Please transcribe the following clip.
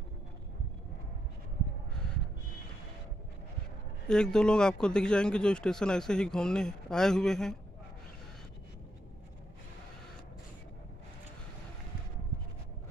एक दो लोग आपको दिख जाएंगे जो स्टेशन ऐसे ही घूमने आए हुए हैं।